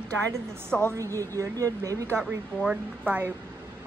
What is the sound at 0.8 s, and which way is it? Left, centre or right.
A woman's voice, centre.